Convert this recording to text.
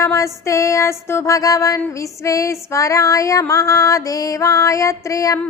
నమస్తే అస్తు భగవన్ విశ్వేశ్వరాయ మహాదేవాయ.